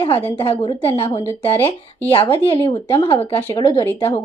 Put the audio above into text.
ಆದಂತಹ ಗುರುತನ್ನ ಹೊಂದುತ್ತಾರೆ. ಈ ಅವಧಿಯಲ್ಲಿ ಉತ್ತಮ ಅವಕಾಶಗಳು ದೊರೀತಾ ಹೋಗುತ್ತವೆ.